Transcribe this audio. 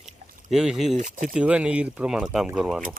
જેવી સ્થિતિ હોય ને એ પ્રમાણે કામ કરવાનું.